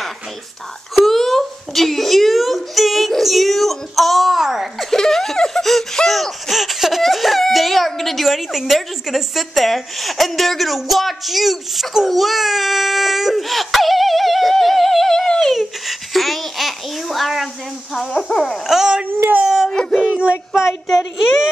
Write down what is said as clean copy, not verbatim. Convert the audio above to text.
Face talk. Who do you think you are? They aren't going to do anything. They're just going to sit there and they're going to watch you squirm. You are a vampire. Oh no, you're being licked by Daddy.